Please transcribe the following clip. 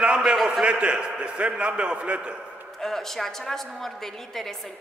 Number of letters, the same number of letters. Și același număr de litere să